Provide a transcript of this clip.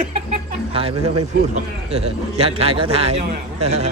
ถ่ายไม่ต้องไม่พูดหรอก อยากถ่ายก็ถ่าย